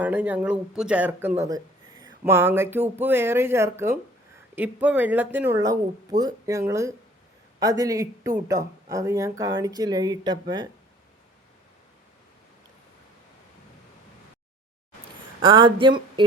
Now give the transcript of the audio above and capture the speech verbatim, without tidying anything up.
ഞങ്ങൾ ഉപ്പ് ചേർക്കുന്നത്. മാങ്ങയ്ക്ക് ഉപ്പ് വേറെ ചേർക്കും. ഇപ്പോൾ വെള്ളത്തിനുള്ള ഉപ്പ് ഞങ്ങൾ അതിലിട്ടു കേട്ടോ. അത് ഞാൻ കാണിച്ചില്ല ഇട്ടപ്പം. ആദ്യം.